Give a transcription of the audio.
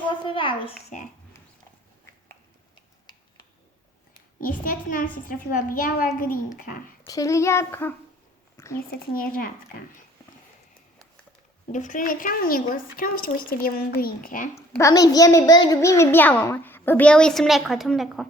Głosowałyście. Niestety nam się trafiła biała glinka. Czyli jaka? Niestety nie rzadka. Dziewczyny, czemu nie głos? Czemu chciałyście białą glinkę? Bo my wiemy, bo lubimy białą. Bo białe jest mleko, to mleko.